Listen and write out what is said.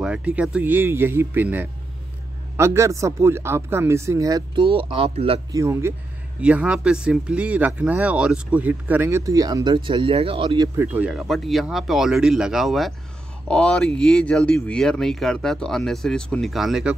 है, ठीक है। तो ये यही पिन है। अगर सपोज आपका मिसिंग है तो आप लक्की होंगे, यहाँ पे सिंपली रखना है और इसको हिट करेंगे तो ये अंदर चल जाएगा और ये फिट हो जाएगा। बट यहाँ पे ऑलरेडी लगा हुआ है और ये जल्दी वियर नहीं करता है, तो अननेसेसरी इसको निकालने का।